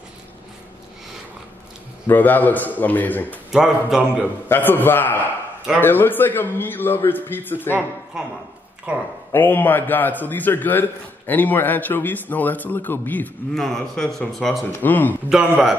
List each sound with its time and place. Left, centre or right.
2.0 s a man's voice: left
3.5 s speech: centre
4.5 s a man's voice: left
8.2 s speech: centre
9.3 s a man's voice: left
13.6 s speech: centre
14.7 s a man's voice: left
15.2 s speech: centre